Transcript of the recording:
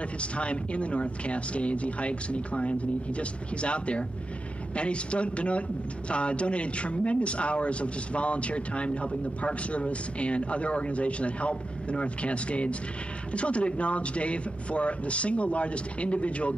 Of his time in the North Cascades. He hikes and he climbs and he's out there. And he's donated tremendous hours of just volunteer time to helping the Park Service and other organizations that help the North Cascades. I just wanted to acknowledge Dave for the single largest individual